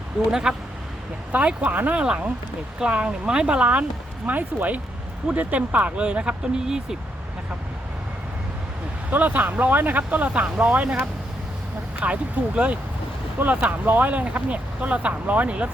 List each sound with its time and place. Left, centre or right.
0.3 s speech: centre
1.6 s speech: right; by 6.8 s centre
9.0 s speech: right
11.9 s speech: right